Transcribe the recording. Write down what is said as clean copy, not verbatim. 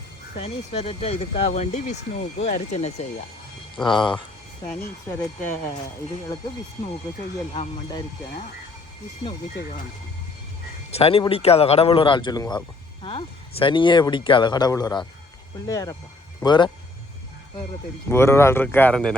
சனீஸ்வரர்கிட்ட இதுக்காக வேண்டி விஷ்ணுவுக்கு அர்ச்சனை செய்ய. சனீஸ்வரர்கிட்ட இதுகளுக்கு விஷ்ணுவுக்கு செய்யலாம் அர்ச்சனை விஷ்ணுவுக்கு செய்ய வேண்டாம். சனி பிடிக்காத கடவுள் ஒரு ஆள் சொல்லுங்க பாப்போம். ஆ? சனியே பிடிக்காத கடவுள் ஒரு ஆள். பிள்ளையாரப்பா. வேற? வேற தெரியும். வேற ஒரு ஆள் இருக்காருன்னு.